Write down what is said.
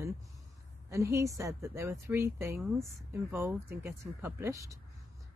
And he said that there were three things involved in getting published.